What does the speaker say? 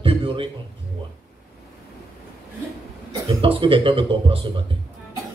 Demeurer en toi. Je pense que quelqu'un me comprend ce matin.